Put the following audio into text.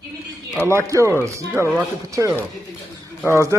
I like yours. You got a Rocky Patel. Is that